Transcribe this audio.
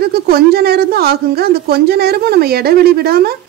இதுக்கு கொஞ்ச நேரம் தான் ஆகுங்க. அந்த கொஞ்ச நேரமும் நம்ம இடைவெளி விடாமல்.